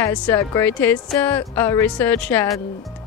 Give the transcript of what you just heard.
Has the greatest research and